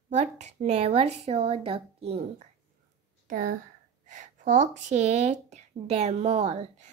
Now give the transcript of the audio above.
But never saw the king. The fox ate them all.